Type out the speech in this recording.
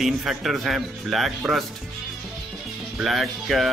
तीन फैक्टर्स हैं, black breast, black.